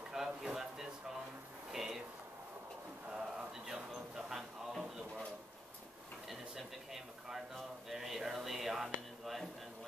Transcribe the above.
Cub, he left his home cave of the jungle to hunt all over the world. Innocent became a cardinal very early on in his life and